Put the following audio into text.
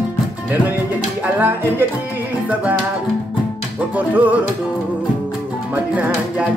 Nden noon en jetti Allah, en jetti sababu gorko toroɗo Madina Njaay.